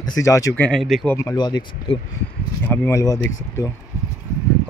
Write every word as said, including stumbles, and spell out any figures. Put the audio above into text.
ऐसे जा चुके हैं। ये देखो आप मलबा देख सकते हो, यहाँ भी मलबा देख सकते हो।